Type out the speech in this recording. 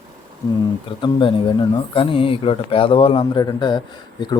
క్రితం ఇవన్నీ. కానీ ఇక్కడ పేదవాళ్ళు అందరూ ఏంటంటే ఇక్కడ.